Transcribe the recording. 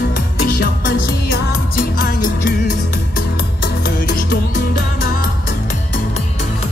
Ich hab ein Chianti eingekühlt für die Stunden danach.